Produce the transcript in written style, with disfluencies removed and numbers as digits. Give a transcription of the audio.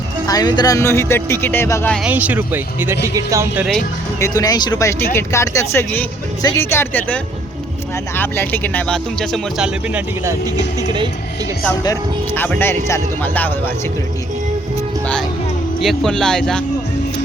आणि मित्रांनो, इथं तिकीट आहे बघा 80 रुपये. इथं तिकीट काउंटर आहे, इथून 80 रुपयाचे तिकीट काढतात सगळी, सगळी काढतात. आणि आपल्याला तिकीट नाही बा, तुमच्या समोर चाललो बिना तिकीट. तिकीट तिकडे, तिकीट काउंटर. आपण डायरेक्ट चाललो, तुम्हाला दाखवतो बा सिक्युरिटी. बाय. एक फोन लावायचा.